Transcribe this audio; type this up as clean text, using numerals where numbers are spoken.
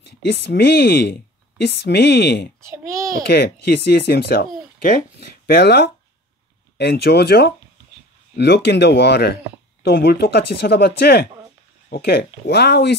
It's me. It's me. Me. Okay, he sees himself. Okay, Bella and Jojo look in the water. 또 물 똑같이 쳐다봤지? Okay. Wow, it's